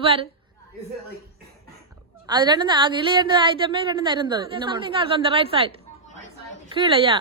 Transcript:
பாரு, அது ரெண்டு தான். அது இதுல ரெண்டு ஐட்டமே ரெண்டு தான் இருந்தது. Something else on the right side. கீழே, yeah.